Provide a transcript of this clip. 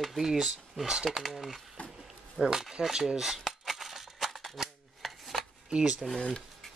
Take these and stick them in right where the catch is, and then ease them in.